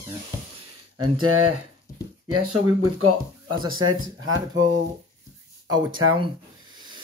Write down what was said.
Yeah. And yeah, so we've got, as I said, Hartlepool, our town.